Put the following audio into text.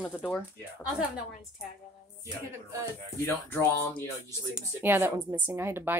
At the door? Yeah. I also have an orange tag on them. Yeah, they put an orange tag. You don't draw them, you just leave them sitting. Yeah, that one's missing. I had to buy.